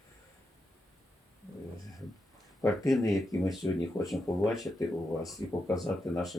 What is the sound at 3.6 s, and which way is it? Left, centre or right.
Speech, centre.